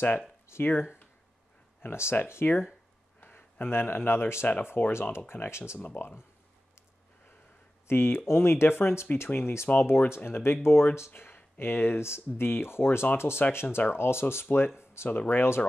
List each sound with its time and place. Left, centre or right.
0.5 s speech: left
1.8 s speech: left
3.2 s speech: left
4.6 s speech: left
5.3 s speech: left
7.9 s speech: left